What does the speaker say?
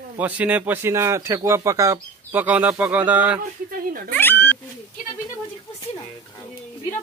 पसिनै पसिना ठेकुवा पकाउँदा पकाउँदा।